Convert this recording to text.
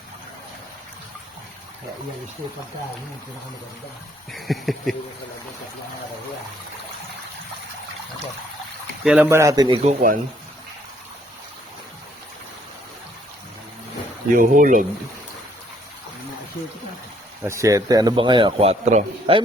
Kaya ialis ko yung pagkain, yung pinakamaganda. Hindi ko sa loob ng 3 araw yan. Ito. Kailan ba natin ikukuan? Yuhulog. Mga 7 ka. Alas 7. Ano ba ngayon? 4. Ay,